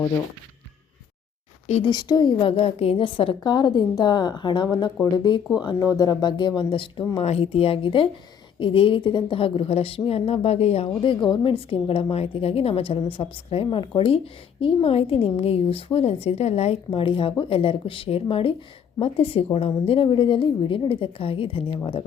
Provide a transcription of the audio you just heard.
ಇದಿಷ್ಟು ಇವಾಗ ಕೇಂದ್ರ ಸರ್ಕಾರದಿಂದ ಹಣವನ್ನು ಕೊಡಬೇಕು ಅನ್ನೋದರ ಬಗ್ಗೆ ಒಂದಷ್ಟು ಮಾಹಿತಿಯಾಗಿದೆ. ಇದೇ ರೀತಿಯಾದಂತಹ ಗೃಹಲಕ್ಷ್ಮಿ, ಅನ್ನಭಾಗ್ಯ, ಯಾವುದೇ ಗೌರ್ಮೆಂಟ್ ಸ್ಕೀಮ್ಗಳ ಮಾಹಿತಿಗಾಗಿ ನಮ್ಮ ಚಾನಲ್ನ ಸಬ್ಸ್ಕ್ರೈಬ್ ಮಾಡ್ಕೊಳ್ಳಿ. ಈ ಮಾಹಿತಿ ನಿಮಗೆ ಯೂಸ್ಫುಲ್ ಅನಿಸಿದರೆ ಲೈಕ್ ಮಾಡಿ ಹಾಗೂ ಎಲ್ಲರಿಗೂ ಶೇರ್ ಮಾಡಿ. ಮತ್ತೆ ಸಿಗೋಣ ಮುಂದಿನ ವಿಡಿಯೋದಲ್ಲಿ. ವಿಡಿಯೋ ನೋಡಿದ್ದಕ್ಕಾಗಿ ಧನ್ಯವಾದಗಳು.